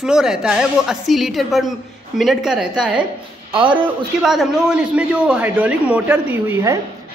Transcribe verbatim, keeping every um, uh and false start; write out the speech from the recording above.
Flow रहता है वो अस्सी लीटर पर मिनट का रहता है। और उसके बाद हम लोगों ने इसमें जो हाइड्रोलिक मोटर दी हुई है।